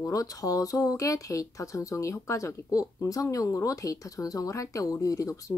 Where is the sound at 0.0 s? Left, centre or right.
Left.